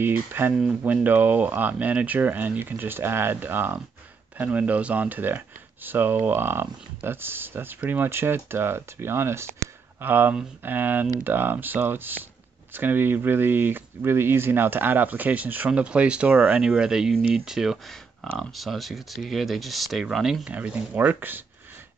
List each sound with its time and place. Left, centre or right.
0.0 s speech: right
16.3 s speech: right
16.6 s speech: centre
20.4 s speech: centre